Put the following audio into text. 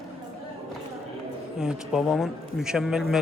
Evet, babamın mükemmel.